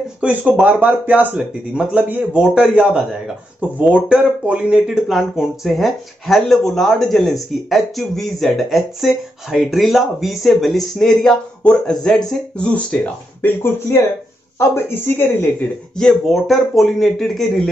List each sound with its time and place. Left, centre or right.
0.2 s speech: centre
5.0 s speech: centre
14.6 s a woman's voice: left
16.0 s speech: centre